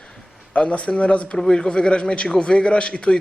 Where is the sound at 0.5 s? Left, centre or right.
Left.